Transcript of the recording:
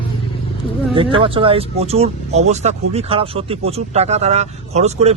দেখতে পাচ্ছ গাইস, প্রচুর অবস্থা খুবই খারাপ সত্যি, প্রচুর টাকা তারা খরচ করে।